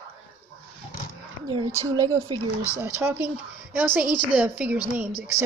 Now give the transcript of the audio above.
There are two Lego figures talking. And I'll say each of the figures' names except.